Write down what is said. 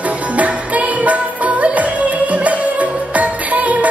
नाकैमा fully मेरो आँखैमा।